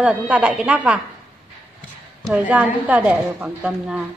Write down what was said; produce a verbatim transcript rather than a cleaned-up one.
Bây giờ chúng ta đậy cái nắp vào. Thời gian chúng ta để khoảng tầm là.